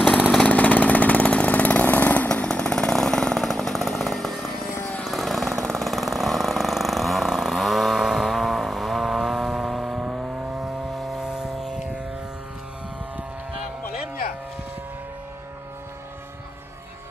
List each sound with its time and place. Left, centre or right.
0.5 s chainsaw: left
2.2 s chainsaw: left; by 4.5 s centre
5.0 s music: centre
5.6 s vehicle: centre
9.9 s vehicle: centre